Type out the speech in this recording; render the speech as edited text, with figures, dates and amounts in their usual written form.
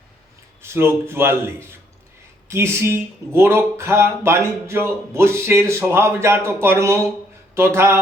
শ্লোক 44। কৃষি, গোরক্ষা, বাণিজ্য বৈশ্যের স্বভাবজাত কর্ম তথা